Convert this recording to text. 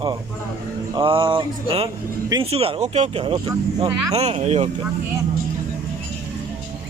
হ্যাঁ, pink sugar. Okay okay okay, হ্যাঁ, ওকে।